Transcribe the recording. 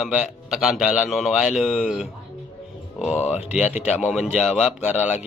Sampai tekan dalan ngono kae lho. Wah, dia tidak mau menjawab karena lagi.